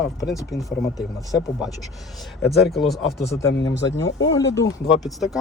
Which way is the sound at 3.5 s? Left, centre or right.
Left.